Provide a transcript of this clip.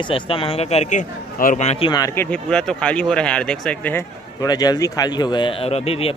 सस्ता महंगा करके। और बाकी मार्केट भी पूरा तो खाली हो रहा है यार, देख सकते हैं थोड़ा जल्दी खाली हो गया है। और अभी भी।